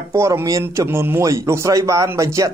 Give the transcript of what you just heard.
ព័ត៌មានចំនួនមួយ។ លោកស្រីបានបញ្ជាក់